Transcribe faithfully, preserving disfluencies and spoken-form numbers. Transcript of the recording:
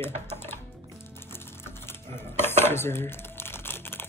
Uh, scissor.